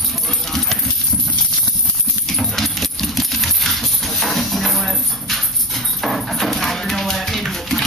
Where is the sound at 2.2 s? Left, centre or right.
Centre.